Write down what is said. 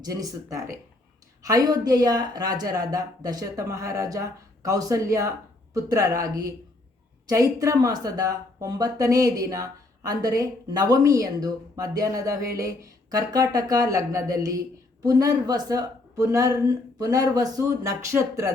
ಜನಿಸುತ್ತಾರೆ. ಅಯೋಧ್ಯೆಯ ರಾಜರಾದ ದಶರಥ ಮಹಾರಾಜ ಕೌಸಲ್ಯ ಪುತ್ರರಾಗಿ ಚೈತ್ರ ಮಾಸದ 9ನೇ ದಿನ, ಅಂದರೆ ನವಮಿಯಂದು ಮಧ್ಯಾಹ್ನದ ವೇಳೆ ಕರ್ಕಾಟಕ ಲಗ್ನದಲ್ಲಿ ಪುನರ್ವಸು ನಕ್ಷತ್ರ.